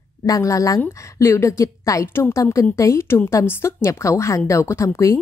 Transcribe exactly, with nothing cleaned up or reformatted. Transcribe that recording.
Đang lo lắng liệu đợt dịch tại trung tâm kinh tế, trung tâm xuất nhập khẩu hàng đầu của Thâm Quyến.